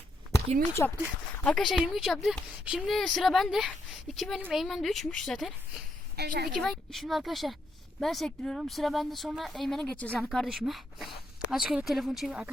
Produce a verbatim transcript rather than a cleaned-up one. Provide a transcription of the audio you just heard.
yirmi üç yaptı. Arkadaşlar yirmi üç yaptı. Şimdi sıra bende. iki benim, Eymen de üçmüş zaten. Evet. Şimdi iki ben, şimdi arkadaşlar ben sektiriyorum. Sıra bende, sonra Eymen'e geçeceğiz yani kardeşime. Aç şöyle telefonu çevir.